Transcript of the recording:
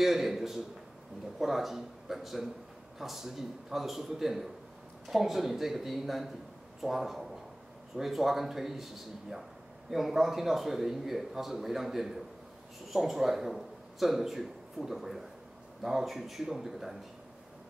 第二点就是你的扩大机本身，它实际它的输出电流控制你这个低音单体抓的好不好。所谓抓跟推意思是一样，因为我们刚刚听到所有的音乐，它是微量电流送出来以后，正的去，负的回来，然后去驱动这个单体。